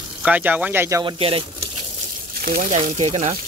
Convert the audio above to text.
Coi cho quán dây cho bên kia đi. Đi quán dây bên kia cái nữa.